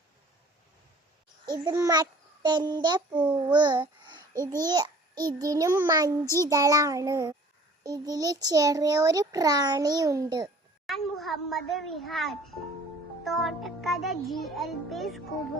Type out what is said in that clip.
ഇത് മത്തന്റെ പൂവ്. ഇതിനും മഞ്ചിതളാണ്. ഇതിൽ ചെറിയൊരു പ്രാണിയുണ്ട്. ഞാൻ മുഹമ്മദ് റിഹാൻ, തോട്ടക്കര GLP school.